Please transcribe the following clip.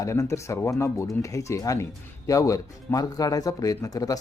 आल्यानंतर सर्वांना बोलून घ्यायचे आणि त्यावर मार्ग काढायचा प्रयत्न करत.